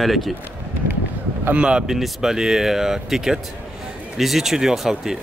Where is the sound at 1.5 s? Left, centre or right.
Right.